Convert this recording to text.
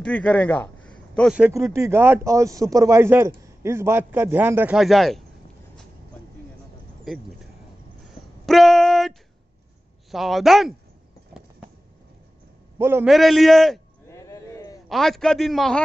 Entry करेगा तो security guard और सुपरवाइजर इस बात का ध्यान रखा जाए। एक मिनट, परेड सावधान। बोलो मेरे लिए आज का दिन महान।